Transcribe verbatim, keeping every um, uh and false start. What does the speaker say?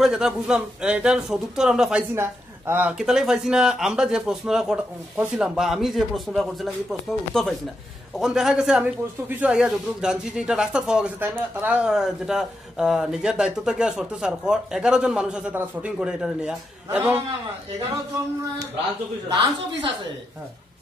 যেটা বুঝলাম, এটার সদুত্তর আমরা পাইছি না, কেতালাই পাইছি না। আমরা যে প্রশ্নটা করছিলাম বা আমি যে প্রশ্নটা করছিলাম, এই প্রশ্নের উত্তর পাইছি না। ওখান দেখা গেছে আমি পোস্ট অফিসে আইয়া যতটুকু জানছি যে এটা রাস্তা পাওয়া গেছে, তাই না? তারা যেটা নিজের দায়িত্ব থেকে সরতে স্যার এগারো জন মানুষ আছে, তারা শর্টিং করে এটা নিয়ে। এবং এগারো জন ব্রাঞ্চ অফিস আছে। হ্যাঁ।